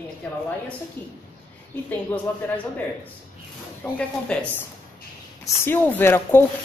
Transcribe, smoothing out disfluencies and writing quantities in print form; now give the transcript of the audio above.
Aquela lá e essa aqui. E tem duas laterais abertas. Então o que acontece? Se houver